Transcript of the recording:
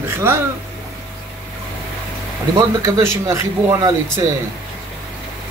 בכלל. אני מאוד מקווה שמהחיבור הנ"ל יצא.